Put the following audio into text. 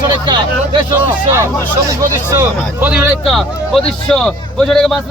টাকা, 2300, 2400, 2500, 2500 টাকা, 2500, 2500 টাকা। মাছ।